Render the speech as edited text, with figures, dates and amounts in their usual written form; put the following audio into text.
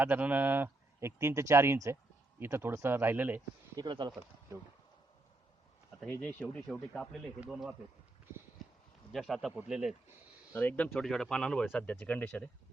साधारण एक 3 ते 4 इंच आहे. इथं थोडंसं राहिलेलं आहे. इकडं चला सर शेवटी. आता हे जे शेवटी शेवटी कापलेले हे दोन वाफे जस्ट आता फुटलेले आहेत. तर एकदम छोटे छोटे पानांवर आहे सध्याची कंडिशन आहे.